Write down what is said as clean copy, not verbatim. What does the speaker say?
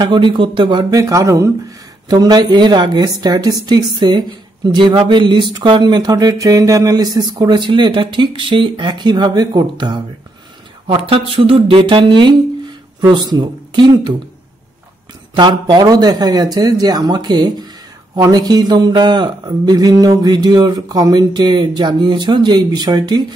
করি করতে পারবে, কারণ তোমরা এর আগে স্ট্যাটিস্টিক্সে যেভাবে লিস্ট স্কয়ার মেথডে ট্রেন্ড অ্যানালিসিস করেছিলে, এটা ঠিক সেই একইভাবে করতে হবে। অর্থাৎ শুধু ডেটা নিয়েই প্রশ্ন। কিন্তু তারপরও দেখা গেছে যে আমাকে অনেকেই তোমরা বিভিন্ন ভিডিওর কমেন্টে জানিয়েছো যে এই বিষয়টি।